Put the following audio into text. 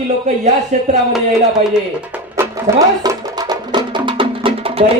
लोक या क्षेत्रामध्ये यायला पाहिजे. समज. बरे.